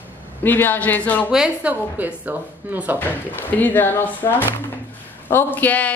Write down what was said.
Mi piace solo questo con questo, non so perché. Finita la nostra. Ok.